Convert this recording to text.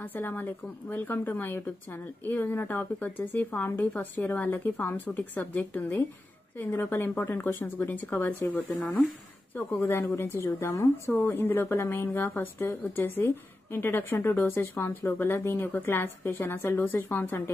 అస్సలాము అలైకుం, welcome to my YouTube channel. ఈ రోజు నా టాపిక్ వచ్చేసి form D first year వాళ్ళకి ఫార్మస్యూటిక్స్ సబ్జెక్ట్ ఉంది. సో ఇందులోపల ఇంపార్టెంట్ క్వశ్చన్స్ గురించి కవర్ చేయబోతున్నాను. సో ఒక్కొక్క దాని గురించి చూద్దాము. సో ఇందులోపల మెయిన్గా ఫస్ట్ వచ్చేసి introduction to dosage forms లోపల దీని యొక్క క్లాసిఫికేషన్, అసలు డోసేజ్ ఫార్మ్స్ అంటే.